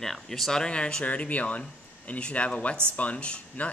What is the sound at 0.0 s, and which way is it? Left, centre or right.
Speech, centre.